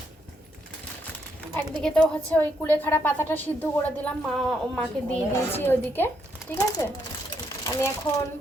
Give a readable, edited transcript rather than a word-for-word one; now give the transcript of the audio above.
একদিকে তো হচ্ছে ওই কুলেখাড়া পাতাটা সিদ্ধ করে দিলাম, মাকে দিয়ে দিয়েছি ওইদিকে, ঠিক আছে। আমি এখন